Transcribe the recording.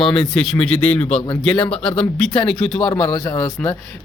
Tamamen seçmece değil mi bak lan? Gelen bug'lardan bir tane kötü var mı arkadaşlar arasında?